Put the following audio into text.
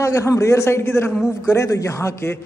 अगर हम rear side की तरफ मूव करें तो यहाँ के